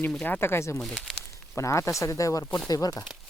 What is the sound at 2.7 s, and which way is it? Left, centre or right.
Speech, left.